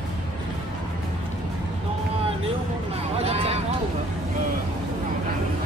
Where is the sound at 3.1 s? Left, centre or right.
Centre.